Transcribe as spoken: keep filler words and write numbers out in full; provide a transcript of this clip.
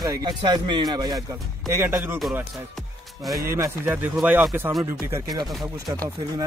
रहेगी। Exercise main है भाई आजकल, एक घंटा जरूर करो एक्सरसाइज। मेरा ये मैसेज है। देखो भाई आपके सामने ड्यूटी करके भी आता हूँ, सब कुछ करता हूँ, फिर भी मैं।